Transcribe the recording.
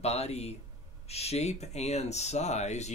Body shape and size.